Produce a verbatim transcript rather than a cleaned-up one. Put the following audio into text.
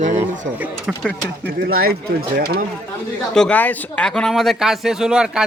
Live চলছে এখন। তো গাইস, এখন আমাদের কাজ শেষ হলো আর কাজ।